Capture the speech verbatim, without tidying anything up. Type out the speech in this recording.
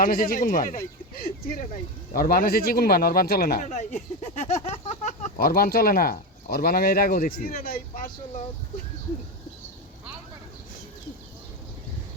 বান হচ্ছে চিকুন বান। ওর বান হচ্ছে চিকুন বান, ওর বান চলে না, ওর বান চলে না, ওর বান আমি এর আগেও দেখছি। পাঁচশো লস।